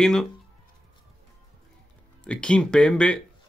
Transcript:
Kimpembe.